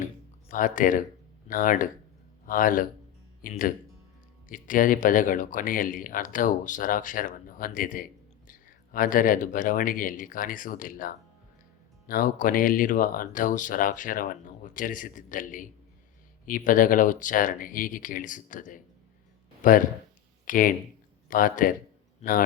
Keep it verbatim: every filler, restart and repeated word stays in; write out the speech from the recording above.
ಪಾತೆರ್, ನಾಡ್, all, ಇಂದ್ ಇತ್ಯಾದಿ ಪದಗಳು ಕೊನೆಯಲ್ಲಿ ಅರ್ಧ ಉ ಸ್ವರಾಕ್ಷರವನ್ನು ಹೊಂದಿದೆ. ಆದರೆ ಅದು ಬರವಣಿಗೆಯಲ್ಲಿ ಕಾಣಿಸುವುದಿಲ್ಲ. ನಾವು ಕೊನೆಯಲ್ಲಿರುವ ಅರ್ಧ ಉ ಸ್ವರಾಕ್ಷರವನ್ನು ಉಚ್ಚರಿಸದಿದ್ದಲ್ಲಿ ಈ ಪದಗಳ ಉಚ್ಚಾರಣೆ ಹೀಗೆ ಕೇಳಿಸುತ್ತದೆ: ಪರ್, ಕೇಣ್, ಪಾತೆರ್, ನಾಡ್.